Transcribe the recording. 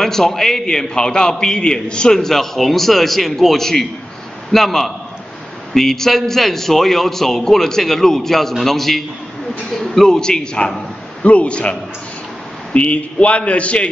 们从 A 点跑到 B 点，顺着红色线过去，那么你真正所有走过的这个路叫什么东西？路径长，路程。你弯的线。